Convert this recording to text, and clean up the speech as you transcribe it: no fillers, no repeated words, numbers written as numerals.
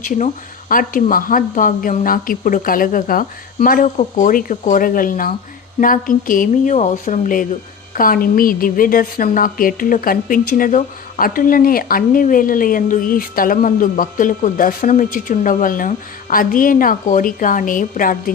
అట్టి మహద్భాగ్యం నాకిప్పుడు కలగగా మరొక కోరిక కోరగలనా? నాకింకేమీ అవసరం లేదు. కానీ మీ దివ్య దర్శనం నాకు ఎటులు కనిపించినదో అటులనే అన్ని వేళల యందు ఈ స్థలమందు భక్తులకు దర్శనమిచ్చుచుండవలన, అదే నా కోరిక అని ప్రార్థించారు.